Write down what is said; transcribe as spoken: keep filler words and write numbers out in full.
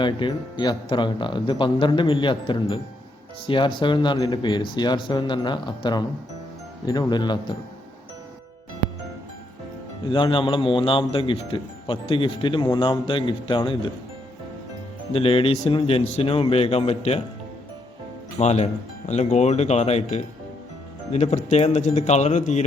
ആയിട്ട് ഈ അത്തറാണ് കേട്ടോ. ഇത് പന്ത്രണ്ട് മില്ലി അത്തറുണ്ട്. C R seven എന്നാണ് ഇതിന്റെ പേര്. C R seven എന്ന് പറഞ്ഞാൽ അത്തറാണ് ഇതിന്റെ ഉള്ളിലുള്ള അത്തർ. ഇതാണ് നമ്മളെ മൂന്നാമത്തെ ഗിഫ്റ്റ്. പത്ത് ഗിഫ്റ്റിൽ മൂന്നാമത്തെ ഗിഫ്റ്റാണ് ഇത്. ഇത് ലേഡീസിനും ജെൻസിനും ഉപയോഗിക്കാൻ പറ്റിയ മാലയാണ്. നല്ല ഗോൾഡ് കളറായിട്ട്. ഇതിന്റെ പ്രത്യേകത എന്താ വെച്ചാൽ ഇത് കളറ് തീരെ.